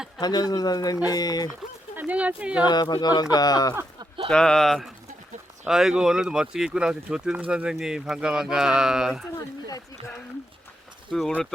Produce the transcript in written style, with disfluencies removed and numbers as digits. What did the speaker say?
한현수 선생님. 안녕하세요. 자, 반가 반가. 자, 아이고 오늘도 멋지게 입고 나오신 조태순 선생님 반가 반가. 멀쩡합니다 지금. 그 오늘 또.